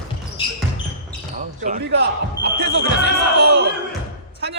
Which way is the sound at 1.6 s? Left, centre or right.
Right.